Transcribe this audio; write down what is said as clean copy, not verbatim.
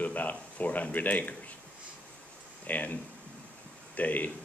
About 400 acres. And they